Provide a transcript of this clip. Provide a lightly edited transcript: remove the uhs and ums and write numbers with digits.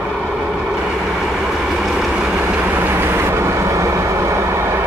(no speech)